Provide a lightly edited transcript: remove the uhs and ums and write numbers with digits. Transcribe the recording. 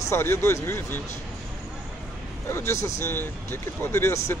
Maçaria 2020. Eu disse assim, o que poderia ser